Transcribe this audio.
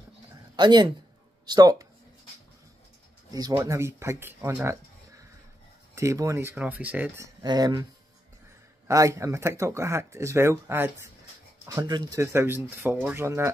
Onion, stop. He's wanting a wee pig on that table and he's gone off his head. Aye, and my TikTok got hacked as well. I had 102,000 followers on that.